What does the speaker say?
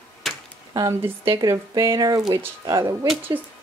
This decorative banner, which are the witches.